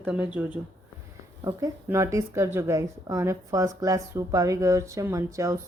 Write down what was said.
તમે જોજો, okay, notice કરજો ગાઈસ. અને first class soup આવી ગયો છે, મંચાવ.